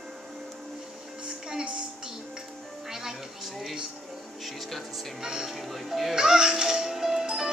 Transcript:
It's gonna stink. I like my Yep, see? old school. She's got the same attitude like you.